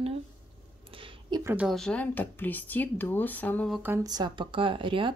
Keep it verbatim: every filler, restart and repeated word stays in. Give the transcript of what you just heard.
И продолжаем так плести до самого конца, пока ряд.